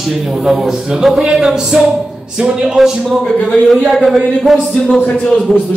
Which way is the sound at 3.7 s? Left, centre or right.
Centre.